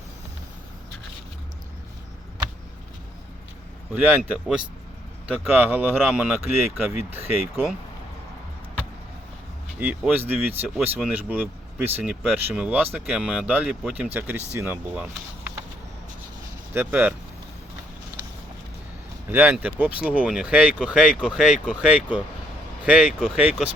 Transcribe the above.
Гляньте, ось така голограма наклейка від Хейко. І ось дивіться, ось вони ж були вписані першими власниками, а далі потім ця Крістіна була. Тепер гляньте по обслуговуванню. Хейко, Хейко, Хейко, Хейко, Хейко, Хейко.